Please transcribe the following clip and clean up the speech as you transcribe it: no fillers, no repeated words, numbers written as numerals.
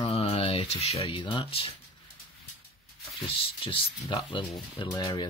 Try to show you that. Just that little area.